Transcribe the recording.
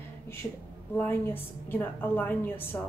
You should align yourself.